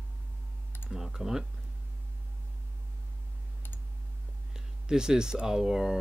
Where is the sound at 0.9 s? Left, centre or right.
Centre.